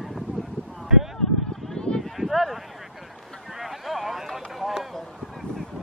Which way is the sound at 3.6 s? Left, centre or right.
Centre.